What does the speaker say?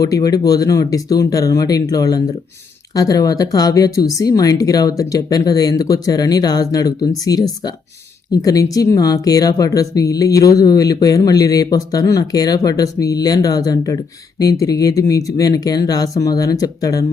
పోటీపడి భోజనం వడ్డిస్తూ ఉంటారనమాట ఇంట్లో వాళ్ళందరూ. ఆ తర్వాత కావ్య చూసి మా ఇంటికి రావద్దని చెప్పాను కదా, ఎందుకు వచ్చారని రాజుని అడుగుతుంది సీరియస్గా. ఇంక నుంచి మా care of address మీ ఇల్లే, ఈరోజు వెళ్ళిపోయాను, మళ్ళీ రేపు వస్తాను, నా care of address మీ ఇల్లే అని రాజు అంటాడు. నేను తిరిగేది మీ వెనకే అని రాజు సమాధానం చెప్తాడనమాట.